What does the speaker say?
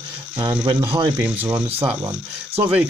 And when the high beams are on, it's that one. It's not very